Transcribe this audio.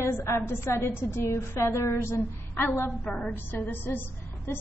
I've decided to do feathers, and I love birds, so this is